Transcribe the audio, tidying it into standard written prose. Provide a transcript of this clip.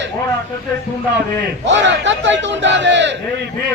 போராட்டத்தை தூண்டாதே. போராட்டத்தை தூண்டாதே. ஜெய் பீம்.